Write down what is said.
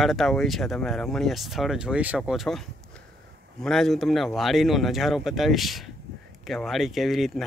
હોય છે. તમે રમણીય સ્થળ જોઈ શકો છો. હમણાં જ હું તમને વાડીનો નજારો બતાવીશ કે વાડી કેવી રીતના.